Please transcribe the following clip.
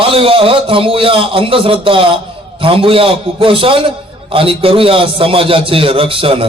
बालविवाह, थांबूया अंधश्रद्धा, थांबूया कुपोषण आणि करूया समाजाचे रक्षण.